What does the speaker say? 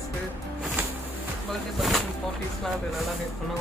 Birthday function பார்ட்டிஸ்லாம் அது நல்லா பண்ண.